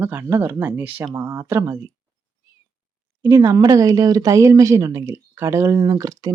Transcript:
കണ്ണ് തുറന്ന് അന്വേഷിച്ചാൽ മാത്രം മതി. ഇനി നമ്മുടെ കയ്യിൽ ഒരു തയ്യൽ മെഷീൻ ഉണ്ടെങ്കിൽ കടകളിൽ നിന്നും കൃത്യം.